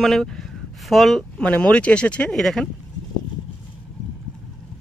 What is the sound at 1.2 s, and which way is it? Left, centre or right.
Speech, centre.